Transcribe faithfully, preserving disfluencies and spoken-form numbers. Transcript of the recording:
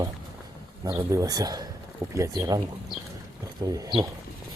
Народилася о п'ятій ранку. Хто її, ну,